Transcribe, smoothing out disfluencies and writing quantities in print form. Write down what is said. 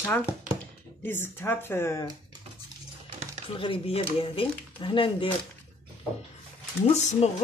اللي زدتها في الغريبيه ديالي. هنا ندير نص.